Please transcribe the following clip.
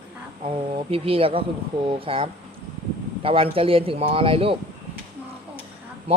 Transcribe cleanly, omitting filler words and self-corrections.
ครับ โอ้พี่ๆแล้วก็คุณครูครับ ตะวันจะเรียนถึงมอะไรลูก ม.6ครับ ม.